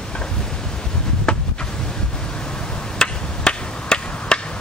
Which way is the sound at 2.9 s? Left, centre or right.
Left.